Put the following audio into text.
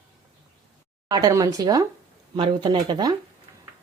Water మంచిగా మరుగుతున్నాయి కదా.